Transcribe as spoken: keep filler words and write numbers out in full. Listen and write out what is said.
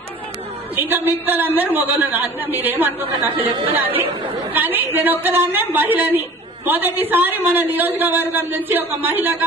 ఇంకా మిగతా అందరూ మొగలు. అన్న మీరేమనుకోకండి అట్లా చెప్తున్నాను, కానీ నేను ఒక్కదాన్నే మహిళని. మొదటిసారి మన నియోజకవర్గం నుంచి ఒక మహిళగా.